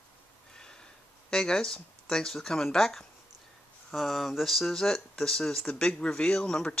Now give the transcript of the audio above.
Hey guys, thanks for coming back. This is it. This is the big reveal number